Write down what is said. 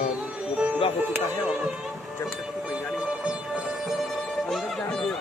वो पूरा हो चुका है और जब तक की तैयारी अंदर जाने।